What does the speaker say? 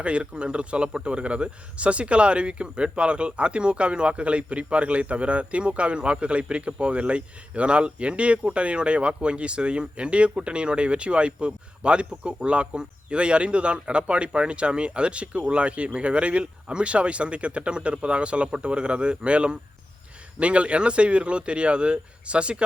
இருக்கும் என்று சொல்லப்பட்டு வருகிறது. சசிகலா அறிவிக்கும் வேட்பாளர்கள் அதிமுகவின் வாக்குகளை பிரிப்பார்களே தவிர திமுகவின் வாக்குகளை பிரிக்கப் போவதில்லை. இதனால் என்டிஏ கூட்டணியினுடைய வாக்கு வங்கி சிதையும், என்டிஏ கூட்டணியினுடைய வெற்றி வாய்ப்பு பாதிப்புக்கு உள்ளாக்கும். இதை அறிந்துதான் எடப்பாடி பழனிசாமி அதிர்ச்சிக்கு உள்ளாகி மிக விரைவில் அமித்ஷாவை சந்திக்க திட்டமிட்டிருப்பதாக சொல்லப்பட்டு வருகிறது. மேலும் நீங்கள் என்ன செய்வீர்களோ தெரியாது, சசிகலா.